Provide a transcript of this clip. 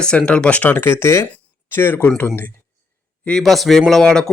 Central bus స్టాండ్కి అయితే చేరుకుంటుంది. ఈ బస్ వేములవాడకు,